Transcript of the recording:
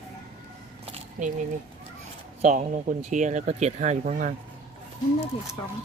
นี่นี่นี่2ลงคุณเชียร์แล้วก็75อยู่ข้างล่าง มันได้เลข2